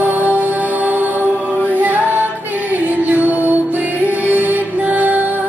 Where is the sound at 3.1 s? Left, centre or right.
Right.